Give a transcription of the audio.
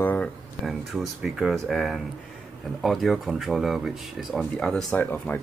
And two speakers and an audio controller which is on the other side of my